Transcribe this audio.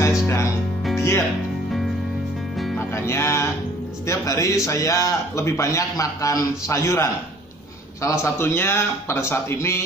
Saya sedang diet, makanya setiap hari saya lebih banyak makan sayuran. Salah satunya pada saat ini.